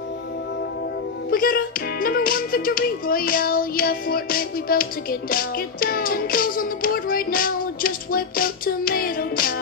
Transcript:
We got a #1 victory royale, yeah, Fortnite, we bout to get down. Get down. 10 kills on the board right now, just wiped out Tomato Town.